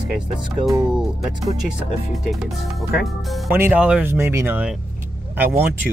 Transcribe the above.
Guys, let's go chase a few tickets, okay? $20, maybe not. I want to.